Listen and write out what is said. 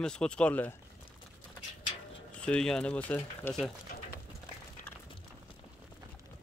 Qo'chqorlar. So'ygani bo'lsa, rosa.